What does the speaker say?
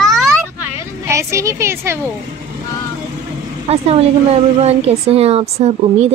ऐसे ही फेस है वो। अस्सलाम वालेकुम एवरीवन, कैसे हैं आप सब? उम्मीद।